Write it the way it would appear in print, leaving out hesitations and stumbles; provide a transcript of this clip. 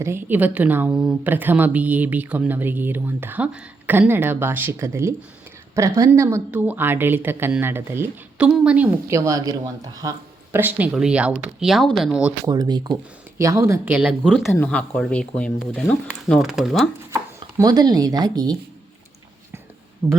ಇವತ್ತು ನಾವು ಪ್ರಥಮ BA BComನವರಿಗೆ ಇರುವಂತಹ ಕನ್ನಡ ಭಾಷಿಕದಲ್ಲಿ ಪ್ರಬಂಧ ಮತ್ತು ಆಡಳಿತ ಕನ್ನಡದಲ್ಲಿ ತುಂಬಾ ಮುಖ್ಯವಾಗಿರುವಂತಹ ಪ್ರಶ್ನೆಗಳು ಯಾವುದು, ಯಾವುದನ್ನು ಓದ್ಕೊಳ್ಬೇಕು, ಯಾವುದಕ್ಕೆಲ್ಲ ಗುರುತನ್ನು ಹಾಕ್ಕೊಳ್ಬೇಕು ಎಂಬುದನ್ನು ನೋಡಿಕೊಳ್ಳುವ. ಮೊದಲನೇದಾಗಿ.